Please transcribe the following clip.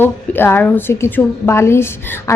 আর হচ্ছে কিছু বালিশ। আর।